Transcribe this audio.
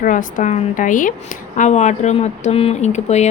వస్తూ ఉంటాయి. ఆ వాటర్ మొత్తం ఇంకిపోయే.